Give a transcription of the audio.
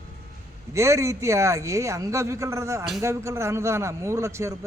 ಇದೇ ರೀತಿಯಾಗಿ ಅಂಗವಿಕಲರ ಅನುದಾನ 3 ಲಕ್ಷ ರೂಪಾಯಿ.